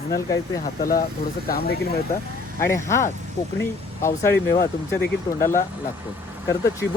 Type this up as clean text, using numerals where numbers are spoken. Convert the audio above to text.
Seasonal काही ते हाताला थोडंसं काम देखील मिळतं आणि हा कोकणी पावसाळी मेवा तुमच्या देखील तोंडाला लागतो. खरं तर चिबूड.